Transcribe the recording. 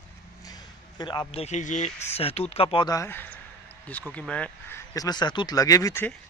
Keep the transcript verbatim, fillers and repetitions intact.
फिर आप देखिए ये सहतूत का पौधा है, जिसको कि मैं, इसमें सहतूत लगे भी थे।